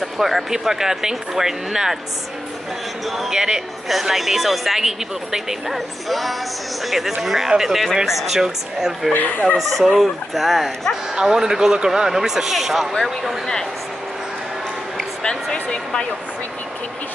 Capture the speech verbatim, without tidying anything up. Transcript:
Support, or people are gonna think we're nuts. Get it? Cause like they so saggy, people don't think they nuts. Okay, there's a crab. You have the worst There's a crab. Jokes ever. That was so bad. I wanted to go look around. Nobody said shop. Okay, so where are we going next? Spencer, so you can buy your freaky kinky.